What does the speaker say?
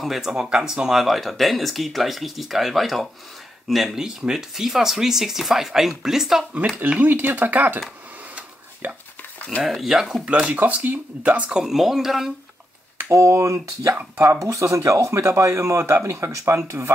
Machen wir jetzt aber ganz normal weiter, denn es geht gleich richtig geil weiter. Nämlich mit FIFA 365, ein Blister mit limitierter Karte. Ja, ne, Jakub Blaszczykowski, das kommt morgen dran. Und ja, ein paar Booster sind ja auch mit dabei immer. Da bin ich mal gespannt,